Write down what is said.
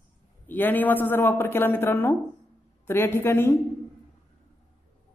या नियमाचा जर वापर केला मित्रांनो, तर या ठिकाणी.